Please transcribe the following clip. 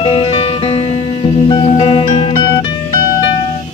(no speech)